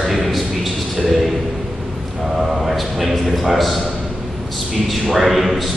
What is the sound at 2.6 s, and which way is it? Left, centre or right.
A man's voice, centre.